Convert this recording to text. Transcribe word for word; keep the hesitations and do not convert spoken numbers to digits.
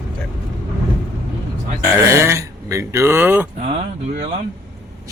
আরে মিন্টু। হ্যাঁ, ঢুকে গেলাম।